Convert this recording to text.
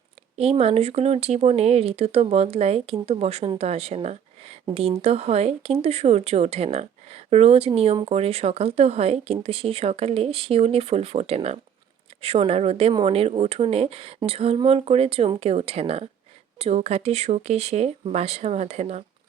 এই মানুষগুলোর জীবনে ঋতু তো বদলায়, কিন্তু বসন্ত আসে না। দিন তো হয়, কিন্তু সূর্য ওঠে না। রোজ নিয়ম করে সকাল তো হয়, কিন্তু সেই সকালে শিউলি ফুল ফোটে না। সোনা রোদে মনের উঠোনে ঝলমল করে চমকে ওঠে না। চৌকাঠে শোক এসে বাসা বাঁধে না।